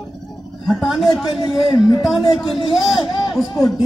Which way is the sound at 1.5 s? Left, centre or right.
Left.